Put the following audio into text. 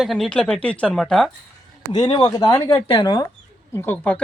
ఇంకా నీటిలో పెట్టి ఇచ్చానమాట. దీన్ని ఒక దాన్ని కట్టాను, ఇంకొక పక్క.